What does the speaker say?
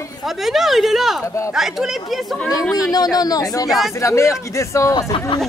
Ah ben non, il est là. Ah, tous les pieds sont là. Mais oui, non, non, non. Mais non, parce que c'est la mer qui descend, c'est tout.